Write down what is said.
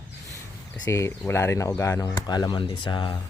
Kasi wala rin ako ganong kaalaman din sa.